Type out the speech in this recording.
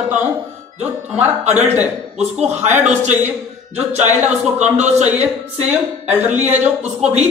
करता हूं, जो हमारा अडल्ट है उसको हायर डोज चाहिए, जो चाइल्ड है उसको कम डोज चाहिए, सेम एल्डरली है जो उसको भी।